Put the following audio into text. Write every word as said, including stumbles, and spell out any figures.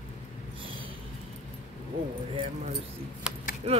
Lord have mercy. You know.